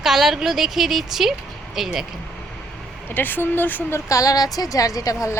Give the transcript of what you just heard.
কালারগুলো দেখিয়ে দিচ্ছি, এই দেখেন, এটা সুন্দর সুন্দর কালার আছে, যার যেটা ভালো।